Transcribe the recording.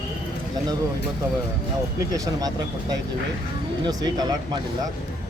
ಜನರು ಇವತ್ತು ನಾವು ಅಪ್ಲಿಕೇಶನ್ ಮಾತ್ರ ಕೊಡ್ತಾ ಇದ್ದೀವಿ, ಇನ್ನೂ ಸೀಟ್ ಅಲಾಟ್ ಮಾಡಿಲ್ಲ.